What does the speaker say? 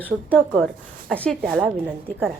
शुद्ध कर अशी त्याला विनंती करा.